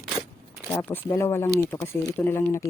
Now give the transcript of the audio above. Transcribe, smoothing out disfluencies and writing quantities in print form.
Tapos dalawa lang nito kasi ito na lang yung nakita.